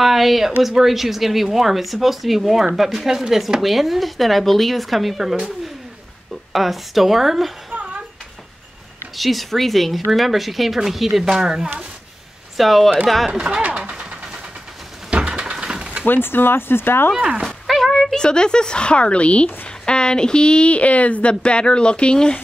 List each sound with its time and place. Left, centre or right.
0.0 s speech: centre
6.5 s speech: centre
7.7 s a sound: right
9.1 s speech: centre
12.5 s speech: centre
13.3 s speech: right
13.7 s vehicle: right
15.0 s a sound: right
15.5 s mechanisms: right
16.1 s speech: left
17.6 s a sound: centre
17.9 s a woman's voice: centre